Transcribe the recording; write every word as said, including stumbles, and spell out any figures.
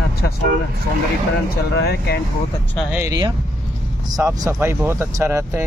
अच्छा सौंदर्यीकरण चल रहा है। कैंट बहुत अच्छा है एरिया, साफ सफाई बहुत अच्छा रहता है।